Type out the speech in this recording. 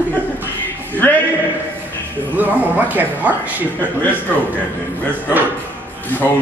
You ready? Look, I'm on my Kevin Hart shit. Let's go, goddamn. Let's go. You hold.